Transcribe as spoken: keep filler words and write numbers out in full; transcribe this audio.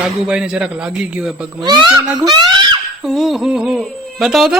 લાગુભાઈને જરાક લાગી ગયું હોય પગમાં. એને ક્યાં લાગુ? ઓહો હો, બતાવો તો.